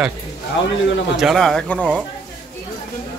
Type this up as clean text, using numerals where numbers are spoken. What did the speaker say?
যারা এখনো।